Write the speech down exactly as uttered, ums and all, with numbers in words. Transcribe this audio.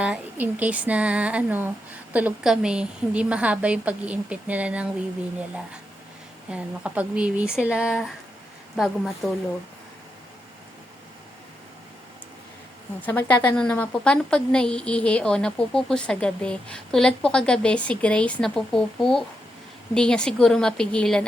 In case na ano, tulog kami, hindi mahaba yung pag-iimpit nila ng wiwi nila. Yan, makapagwiwi sila bago matulog. Sa magtatanong naman po, paano pag naiihi o napupupo sa gabi? Tulad po kagabi, si Grace napupupo. Hindi niya siguro mapigilan.